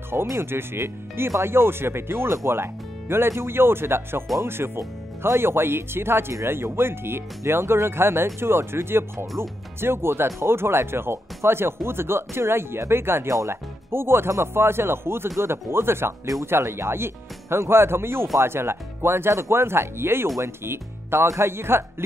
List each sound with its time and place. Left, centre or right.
0.4 s speech: right